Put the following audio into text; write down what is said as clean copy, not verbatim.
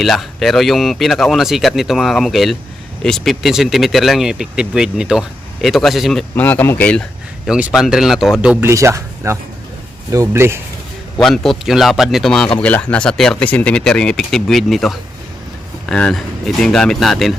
Pero yung pinakaunang sikat nito mga kamukil is 15 cm lang yung effective width nito. Ito kasi mga kamukil, yung spandrel na to, doble siya, no? Doble. 1 foot yung lapad nito mga kamukil. Nasa 30 cm yung effective width nito. Ayan, ito yung gamit natin.